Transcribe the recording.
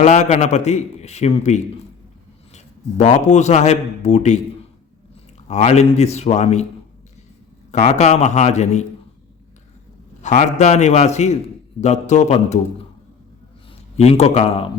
గణపతి షింపి, బాపూసాహెబ్ బూటి, ఆళింది స్వామి, కాకా మహాజని, హార్దా నివాసి దత్తోపంతు. ఇంకొక